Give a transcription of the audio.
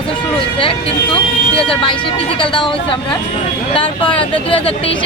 শুরু হয়েছে, কিন্তু 2022-এ ফিজিক্যাল দেওয়া হয়েছে আমরা। তারপর 2023-এ।